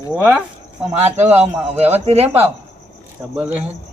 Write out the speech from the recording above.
હોવે. પણ મારે તો આમ વ્યવસ્થિત રે પાવ. ખબર હે.